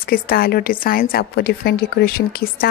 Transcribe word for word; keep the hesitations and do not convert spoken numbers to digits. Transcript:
के स्टाइल और डिज़ाइंस, आपको डिफरेंट डेकोरेशन की स्टाइल।